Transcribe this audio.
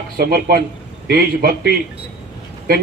समर्पण, देशभक्ती.